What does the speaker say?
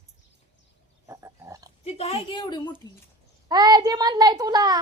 तिथं आहे की एवढी मोठी? ए, दे म्हणलंय तुला.